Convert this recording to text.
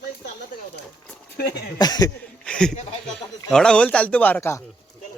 एवढा होल चालतो बारका.